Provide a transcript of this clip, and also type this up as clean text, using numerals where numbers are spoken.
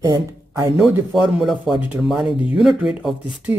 And I know the formula for determining the unit weight of the steel.